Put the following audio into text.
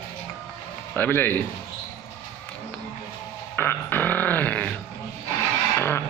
ବିଲେଇ।